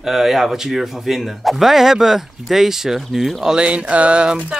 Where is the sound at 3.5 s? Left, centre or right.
Centre.